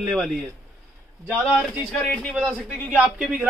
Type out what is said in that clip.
मिलने वाली है। ज़्यादा हर चीज़ का रेट नहीं बता सकते क्योंकि आपके भी।